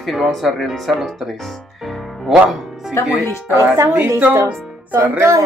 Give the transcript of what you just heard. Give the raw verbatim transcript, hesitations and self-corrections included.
Que vamos a realizar los tres. ¡Wow! Así Estamos que, listos. Ah, Estamos ¿listos? listos. Con todas.